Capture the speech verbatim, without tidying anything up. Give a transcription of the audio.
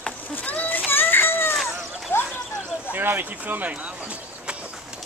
Here, Robbie, keep filming.